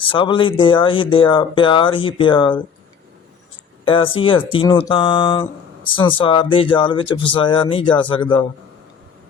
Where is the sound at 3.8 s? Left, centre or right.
Left.